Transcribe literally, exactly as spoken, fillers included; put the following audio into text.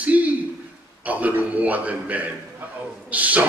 See a little more than men. Some